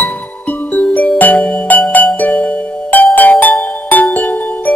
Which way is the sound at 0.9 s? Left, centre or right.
Left.